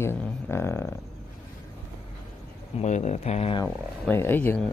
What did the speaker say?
យើងមើលថានេះអីយើង។